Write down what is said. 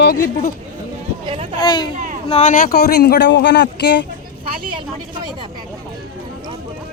ಹೋಗ್ಲಿ ಬಿಡು. ನಾನು ಯಾಕೆ ಅವ್ರ ಹಿಂದ್ಗಡೆ ಹೋಗೋಣ ಅದಕ್ಕೆ.